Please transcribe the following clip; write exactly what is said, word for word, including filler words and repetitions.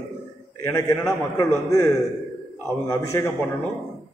எனக்கு என்னென்னா மக்கள் வந்து அவங்க அபிஷேகம் பண்ணணும்.